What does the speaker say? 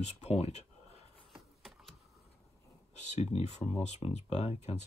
Point. Sydney from Mossman's Bay. Can't